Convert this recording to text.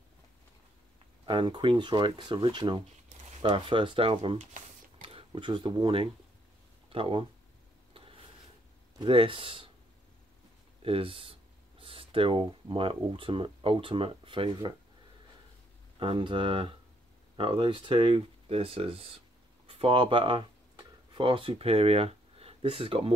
And Queensryche's original first album, which was The Warning, that one. This is still my ultimate, ultimate favourite. And out of those two, this is far better, far superior. This has got more.